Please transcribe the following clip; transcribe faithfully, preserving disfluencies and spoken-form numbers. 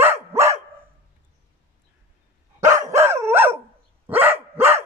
(no speech)